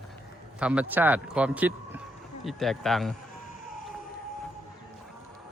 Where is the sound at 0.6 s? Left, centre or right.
Centre.